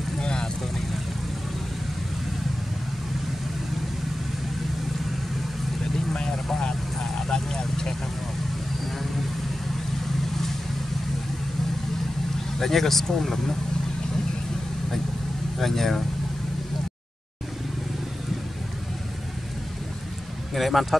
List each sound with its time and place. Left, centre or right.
0.2 s vehicle: left
6.2 s vehicle: left
12.5 s speech: centre
15.6 s speech: centre
20.5 s speech: centre